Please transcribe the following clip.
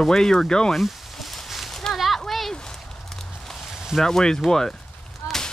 The way you're going. No, that way. That way's what?